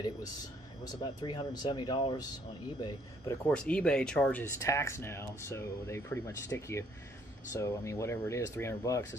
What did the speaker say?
It was about $370 on eBay. But of course, eBay charges tax now, so they pretty much stick you. So, I mean, whatever it is, 300 bucks.